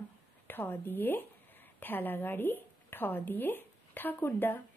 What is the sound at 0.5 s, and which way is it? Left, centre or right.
A woman's voice, left.